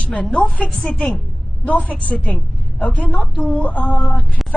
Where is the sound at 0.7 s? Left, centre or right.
Left.